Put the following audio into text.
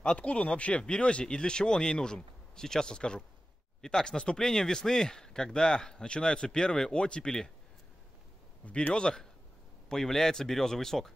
Откуда он вообще в березе и для чего он ей нужен? Сейчас расскажу. Итак, с наступлением весны, когда начинаются первые оттепели, в березах появляется березовый сок.